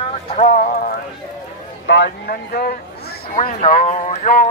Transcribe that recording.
Try. Biden and Gates, we know you're.